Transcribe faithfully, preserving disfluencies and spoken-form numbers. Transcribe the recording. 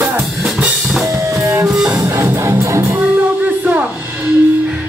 You might know this song.